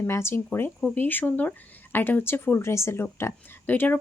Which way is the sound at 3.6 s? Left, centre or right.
Left.